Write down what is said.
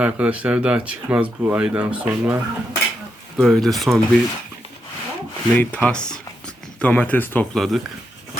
Arkadaşlar, daha çıkmaz bu aydan sonra. Böyle son bir tas domates topladık.